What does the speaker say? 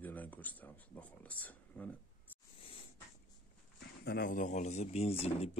Videolarni ko'rsatamiz, xudo xohlasa. Mana xudo xohlasa benzinli.